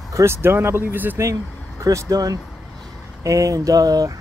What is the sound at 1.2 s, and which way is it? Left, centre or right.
Speech, right.